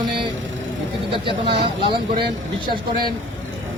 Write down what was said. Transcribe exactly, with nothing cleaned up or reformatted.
মুক্তিযুদ্ধের চেতনা লালন করেন, বিশ্বাস করেন।